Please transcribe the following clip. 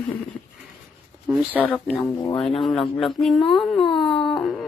Ang sarap ng buhay ng love-love ni Mama.